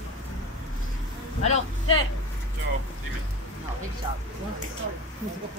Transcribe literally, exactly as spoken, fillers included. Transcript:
Alors, c'est. Ciao, dimmi. No, ciao.